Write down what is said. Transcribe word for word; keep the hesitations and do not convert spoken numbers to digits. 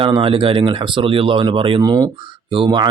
നാല് കാര്യങ്ങൾ? ഹഫ്സ റളിയല്ലാഹു അൻഹു പറയുന്നു, യൗമ.